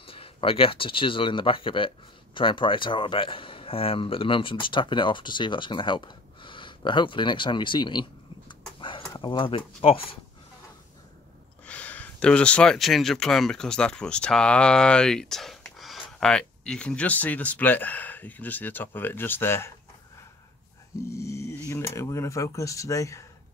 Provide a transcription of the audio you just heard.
If I get a chisel in the back of it, try and pry it out a bit. But at the moment I'm just tapping it off to see if that's going to help. But hopefully next time you see me, I will have it off. There was a slight change of plan because that was tight. Alright, you can just see the split. You can just see the top of it just there. We're going to focus today.